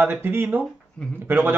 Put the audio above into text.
Despedirnos. Espero que haya